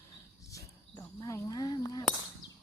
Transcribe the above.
ดอกไม้งามงาม